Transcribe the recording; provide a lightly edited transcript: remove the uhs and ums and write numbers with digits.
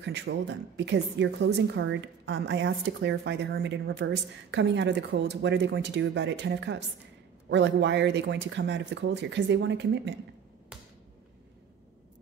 Control them, because your closing card, I asked to clarify the Hermit in reverse, coming out of the cold, what are they going to do about it? Ten of Cups. Or like, why are they going to come out of the cold here? Because they want a commitment.